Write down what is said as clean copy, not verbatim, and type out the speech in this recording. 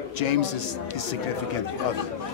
James is the significant other.